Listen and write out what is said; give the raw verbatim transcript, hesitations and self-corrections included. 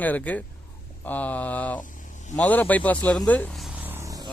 இருக்குது. மதுரை பைபாஸ்லேருந்து.